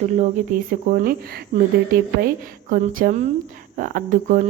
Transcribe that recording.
చేతుల్లోకి తీసుకొని నుదుటిపై కొంచెం అద్దుకొని.